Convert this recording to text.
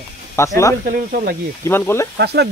5 লাখ? চেলুইল চব লাগি আছে। কিমান ক'লে? 5 লাখ।